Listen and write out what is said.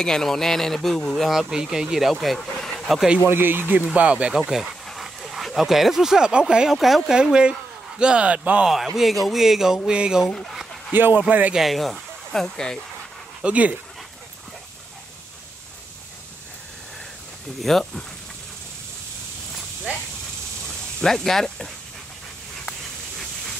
Game no more. Nan and boo boo. Okay, you can't get it. Okay. Okay, you want to get, you give me the ball back. Okay. Okay, that's what's up. Okay. We good boy. We ain't go. You don't want to play that game, huh? Okay. Go get it. Yep. Black got it.